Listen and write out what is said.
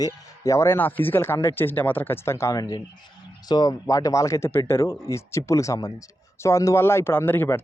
ఎవరైనా physical conduct చేసింటే మాత్రం ఖచ్చితంగా కామెంట్ చేయండి. సో వాళ్ళకైతే పెట్టారు ఈ చిప్పులకు సంబంధించి. సో అందువల్ల ఇప్పుడు అందరికీ పెడతారు.